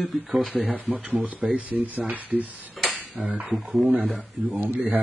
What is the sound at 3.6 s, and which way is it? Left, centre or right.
Speech, centre.